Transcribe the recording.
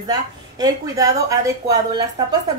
Da el cuidado adecuado. Las tapas también.